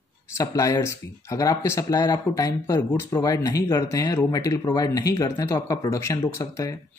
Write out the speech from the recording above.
Suppliers की। अगर आपके सप्लायर आपको टाइम पर गुड्स प्रोवाइड नहीं करते हैं, raw material provide नहीं करते हैं, तो आपका प्रोडक्शन रुक सकता है।